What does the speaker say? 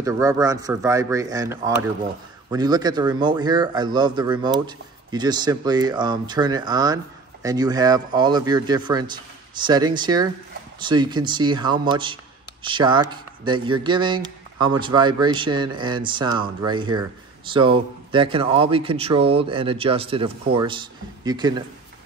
The rubber on for vibrate and audible. When you look at the remote here, I love the remote. You just simply turn it on and you have all of your different settings here. So you can see how much shock that you're giving, how much vibration and sound right here. So that can all be controlled and adjusted, of course. You can